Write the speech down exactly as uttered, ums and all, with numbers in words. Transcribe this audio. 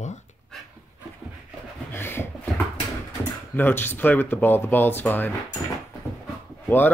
No, just play with the ball. The ball's fine. Well, I don't.